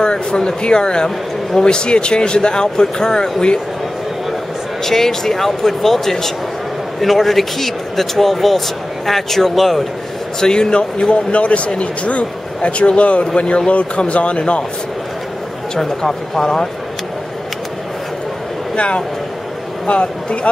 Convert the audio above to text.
Current from the PRM. When we see a change in the output current, we change the output voltage in order to keep the 12 volts at your load. So you won't notice any droop at your load when your load comes on and off. Turn the coffee pot on. Now, the